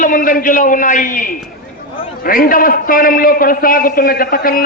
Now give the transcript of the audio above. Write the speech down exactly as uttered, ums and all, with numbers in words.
ముందంజలో ఉన్నాయి. రెండవ స్థానంలో కొనసాగుతున్న జత కన్నా.